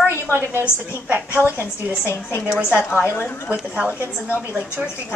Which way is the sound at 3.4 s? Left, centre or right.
Right.